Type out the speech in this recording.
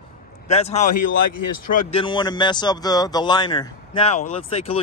That's how he liked his truck, didn't want to mess up the liner. Now, let's take a look.